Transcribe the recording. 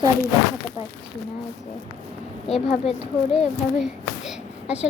Sorry, দেখাতে পারছি না। যে এভাবে ধরে এভাবে আসলে।